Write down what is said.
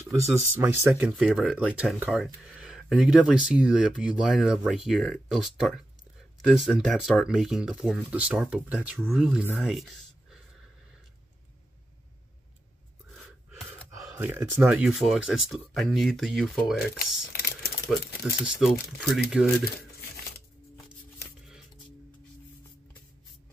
This is my second favorite, like, 10 card. And you can definitely see that if you line it up right here, it'll start this and that start making the form of the star, but that's really nice. Like, it's not UFO X, I need the UFO X, but this is still pretty good.